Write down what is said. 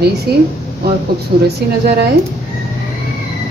सी और खूबसूरत सी नज़र आए।